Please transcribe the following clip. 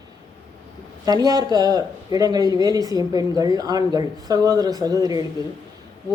தனியார் இடங்களில் வேலை செய்யும் பெண்கள், ஆண்கள், சகோதர சகோதரிகளுக்கு.